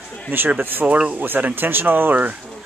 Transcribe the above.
And this year a bit slower. Was that intentional or?